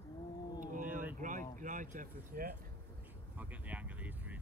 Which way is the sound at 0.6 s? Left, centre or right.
Right.